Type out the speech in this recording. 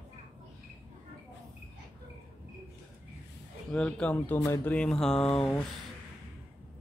Welcome to my dream house.